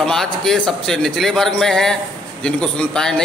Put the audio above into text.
समाज के सबसे निचले वर्ग में हैं, जिनको सुनताएं नहीं।